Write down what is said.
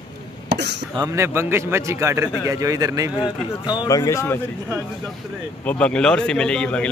हमने बंगश मच्छी का ऑर्डर दिया जो इधर नहीं मिलती। बंगश मच्छी वो बंगलोर से मिलेगी, बंगलोर।